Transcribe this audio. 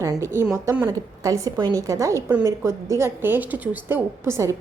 రండి, ఈ మొత్తం మనకి కలిసిపోయినాయి కదా. ఇప్పుడు మీరు కొద్దిగా టేస్ట్ చూస్తే ఉప్పు.